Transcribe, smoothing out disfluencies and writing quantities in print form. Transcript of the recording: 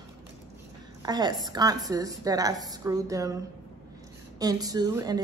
I had sconces that I screwed them into, and